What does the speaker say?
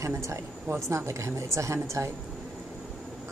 Hematite. Well, it's not like a hematite, it's a hematite.